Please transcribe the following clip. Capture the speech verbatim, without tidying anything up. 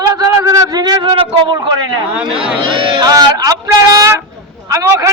আল্লাহ তাআলা যেন দিনের জন্য কবুল করে নেন। আর আপনারা, আমি ওখানে।